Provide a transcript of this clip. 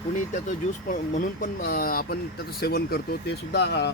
कुणी त्याचं ज्यूस पण म्हणून पण आपण त्याचं सेवन करतो, ते सुद्धा.